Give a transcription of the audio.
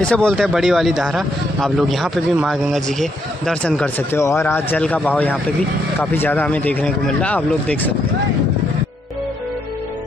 इसे बोलते हैं बड़ी वाली धारा। आप लोग यहाँ पे भी माँ गंगा जी के दर्शन कर सकते हो। और आज जल का बहाव यहाँ पे भी काफ़ी ज़्यादा हमें देखने को मिल रहा है, आप लोग देख सकते हो।